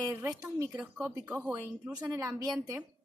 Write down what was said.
Restos microscópicos o incluso en el ambiente.